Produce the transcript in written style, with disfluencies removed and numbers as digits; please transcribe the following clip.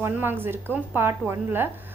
1 marks இருக்கும் part 1ல்.